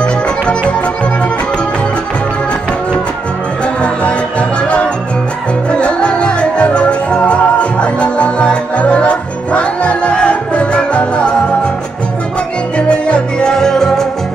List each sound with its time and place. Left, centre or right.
0.0 s music: left
3.8 s music: left
12.7 s music: left